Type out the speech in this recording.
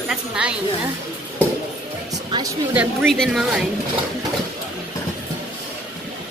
That's mine. So I should be able to breathe in mine.